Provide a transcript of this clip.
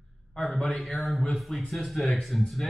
Hi everybody, Aaron with Fleetistics, and today